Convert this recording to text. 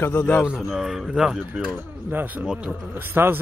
Nekada davno. Jeste, kad je bio motor. Staza.